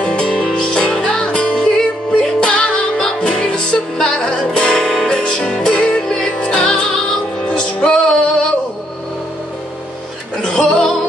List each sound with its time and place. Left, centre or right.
0.0 s music: centre
10.4 s music: centre